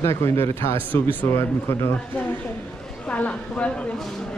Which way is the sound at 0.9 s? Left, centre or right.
Left.